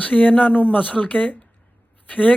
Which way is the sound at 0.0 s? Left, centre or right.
Left.